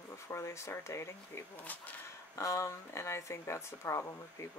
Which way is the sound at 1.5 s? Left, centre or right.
Centre.